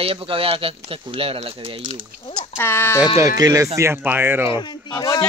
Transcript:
Época había que culebra la que había allí. Este aquí le decía pajero.